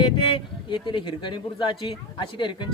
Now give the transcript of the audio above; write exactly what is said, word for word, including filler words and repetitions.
येते येथील हिरकणी बुरुजाची अशी त्या हिरकणी.